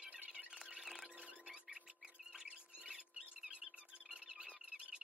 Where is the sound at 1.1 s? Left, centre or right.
Right.